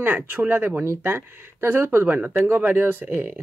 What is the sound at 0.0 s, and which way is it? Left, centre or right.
Speech, right.